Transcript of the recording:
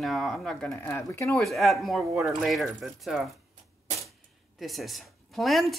No, I'm not gonna add. We can always add more water later, but this is plenty.